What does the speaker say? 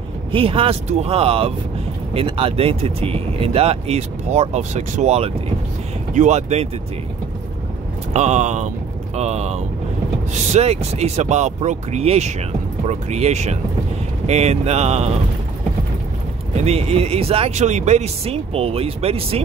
He has to have an identity, and that is part of sexuality, your identity. Sex is about procreation, and it is actually very simple. It's very simple.